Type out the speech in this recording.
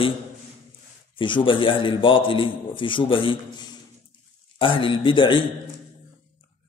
في شبه أهل الباطل وفي شبه أهل البدع.